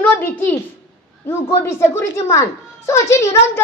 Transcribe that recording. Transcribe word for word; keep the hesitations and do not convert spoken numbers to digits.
No be thief, you go be security man. So Chidi, you don.